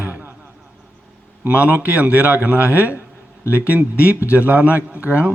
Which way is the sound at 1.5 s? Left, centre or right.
Right.